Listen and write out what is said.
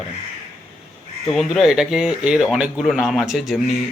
তো বন্ধুরা, এটাকে এর অনেকগুলো নাম আছে, যেমনি।